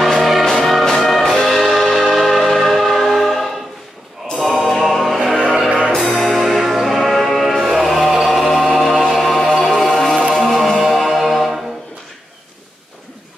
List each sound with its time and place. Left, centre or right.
0.0 s music: centre
1.6 s choir: centre
4.3 s music: centre
5.4 s music: centre
5.9 s music: centre
9.5 s music: centre